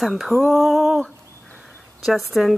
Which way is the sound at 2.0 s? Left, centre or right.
Centre.